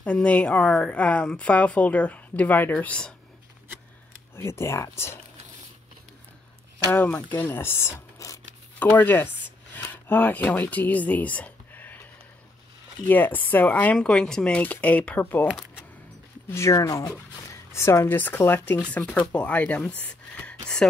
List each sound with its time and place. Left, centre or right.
0.0 s speech: centre
4.4 s speech: left
7.2 s speech: left
8.2 s speech: left
8.7 s speech: left
9.8 s a sound: left
10.5 s speech: left
13.0 s speech: left
13.9 s speech: centre
16.4 s speech: left; by 20.9 s centre